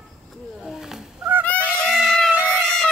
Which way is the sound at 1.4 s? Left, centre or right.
Left.